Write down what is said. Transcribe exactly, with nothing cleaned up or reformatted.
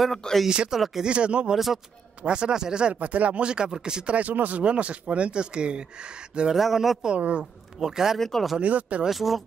Bueno, y cierto lo que dices, ¿no? Por eso va a ser la cereza del pastel la música, porque sí traes unos buenos exponentes que de verdad, no es por, por quedar bien con los sonidos, pero es un,